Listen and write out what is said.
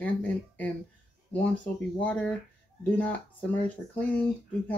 Dampen in warm soapy water. Do not submerge for cleaning. Do